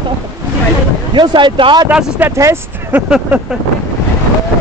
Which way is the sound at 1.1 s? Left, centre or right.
Right.